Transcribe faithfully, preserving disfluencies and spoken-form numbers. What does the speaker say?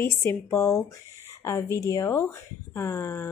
Simple uh, video. Uh,